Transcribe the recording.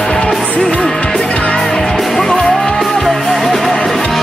To take a life from the water.